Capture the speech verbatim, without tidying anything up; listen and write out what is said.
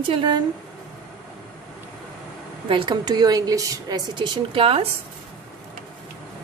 Children. Welcome to your English recitation class.